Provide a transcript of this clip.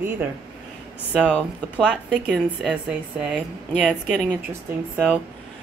Either. So the plot thickens, as they say. Yeah, it's getting interesting. So.